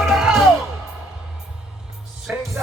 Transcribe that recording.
생각.